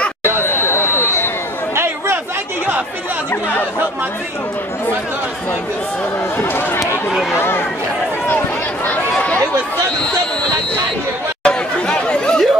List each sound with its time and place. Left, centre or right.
0.2 s chatter: left
6.3 s speech: left
6.8 s a sound: centre
7.3 s speech: left
11.4 s chatter: centre